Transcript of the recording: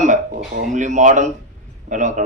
Homely modern மேலும்.